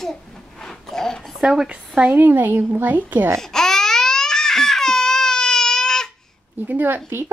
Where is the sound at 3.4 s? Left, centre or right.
Centre.